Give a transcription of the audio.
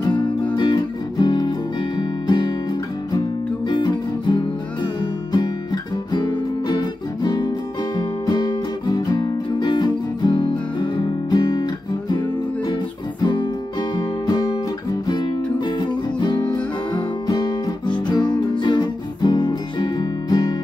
Are you a fool? Two fools in love under the moon. Two fools in love. Are you this fool? Two fools in love, strolling so foolishly.